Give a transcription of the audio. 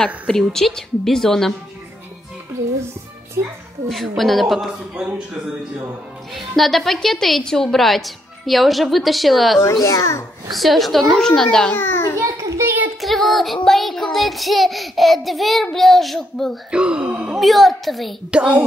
Так, приучить бизона. Ой, надо пакеты эти убрать. Я уже вытащила все, что нужно, да. Я когда я открывала в моей комнате дверь, у меня жук был. Мертвый. Да.